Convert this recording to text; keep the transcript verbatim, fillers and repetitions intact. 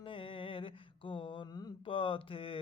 কোন পথে।